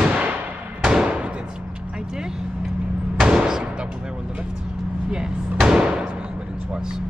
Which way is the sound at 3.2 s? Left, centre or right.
Centre.